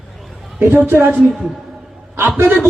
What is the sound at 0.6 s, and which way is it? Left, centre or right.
Speech, right.